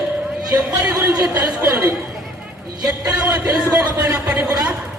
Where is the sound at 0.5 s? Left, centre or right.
Right.